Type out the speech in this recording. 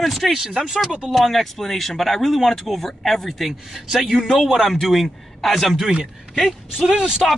Demonstrations. I'm sorry about the long explanation, but I really wanted to go over everything so that you know what I'm doing as I'm doing it. Okay, so there's a stop.